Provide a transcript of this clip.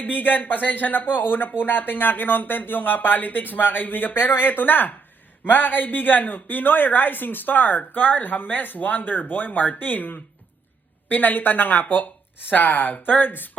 Kaibigan, pasensya na po. Una po natin nga kinontent yung politics, mga kaibigan. Pero eto na. Mga kaibigan, Pinoy Rising Star Carl Jammes Wonderboy Martin, pinalitan na nga po sa third spot.